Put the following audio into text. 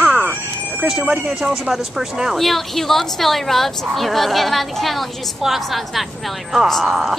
Kristen, what are you going to tell us about his personality? You know, he loves belly rubs. If you go to get him out of the kennel, he just flops on his back for belly rubs. Aww.